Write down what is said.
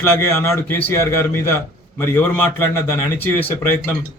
అట్లాగే ఆనాడు కేసీఆర్ గారి మీద మరి ఎవరు మాట్లాడినా దాన్ని అణిచివేసే ప్రయత్నం.